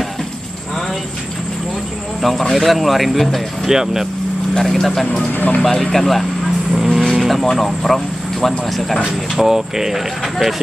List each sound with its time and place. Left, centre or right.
2.5 s speech: centre
3.6 s speech: centre
4.6 s speech: centre
5.3 s speech: left
5.6 s speech: centre
6.7 s vehicle: centre
7.5 s speech: centre
9.4 s speech: centre